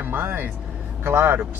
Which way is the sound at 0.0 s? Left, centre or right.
Right.